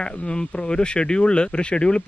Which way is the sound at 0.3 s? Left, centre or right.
Left.